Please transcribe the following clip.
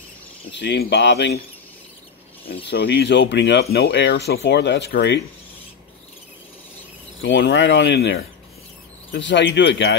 I see him bobbing. And so he's opening up. No air so far. That's great. Going right on in there. This is how you do it, guys.